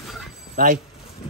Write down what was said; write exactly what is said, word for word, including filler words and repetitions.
Đây.